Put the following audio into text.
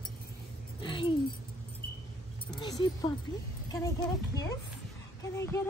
Hi. Is it puppy? Can I get a kiss? Can I get